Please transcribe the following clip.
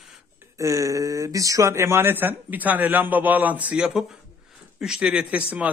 Biz şu an emaneten bir tane lamba bağlantısı yapıp müşteriye teslimat.